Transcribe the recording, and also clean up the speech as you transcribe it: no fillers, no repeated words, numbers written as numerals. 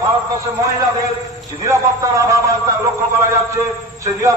ভারতবর্ষের মহিলাদের যে নিরাপত্তার অভাব লক্ষ্য করা যাচ্ছে, সেই।